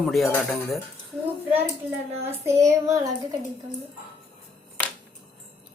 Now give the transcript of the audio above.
முடியாதாட்டங்குது. சூப்பரா இருக்குல்ல, நான் சேமா அழகா கட்டியிருக்காங்க.